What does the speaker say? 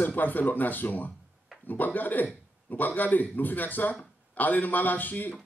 Pral fè lòt nasyon an? Nou pral gade. Nou pral gade. Nou fini ak sa? Ale nan Malachi.